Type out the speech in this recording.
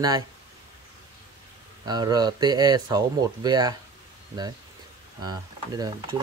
Này RTE61VA. Đấy. Đây là chút.